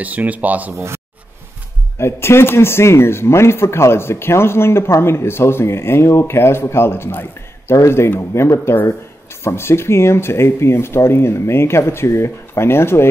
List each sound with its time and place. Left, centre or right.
0.0 s speech: right
0.7 s speech: right
2.0 s speech: left